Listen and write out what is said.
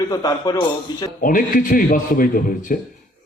তারপরেও বিশেষ অনেক কিছুই বাস্তবায়িত হয়েছে।